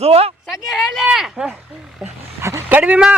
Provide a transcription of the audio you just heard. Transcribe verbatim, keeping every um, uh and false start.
જો. સગે હેલે. કડવીમાં.